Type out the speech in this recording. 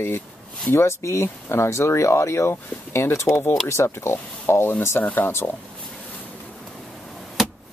A USB, an auxiliary audio, and a 12-volt receptacle, all in the center console.